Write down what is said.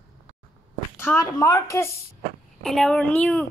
Todd Marcus, and our new